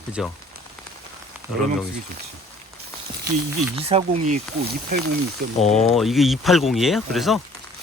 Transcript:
그죠? 여러 명 쓰기 좋지. 이게 240이 있고 280이 있었는데. 이게 280이에요? 그래서?